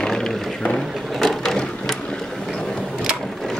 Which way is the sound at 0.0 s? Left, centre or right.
Centre.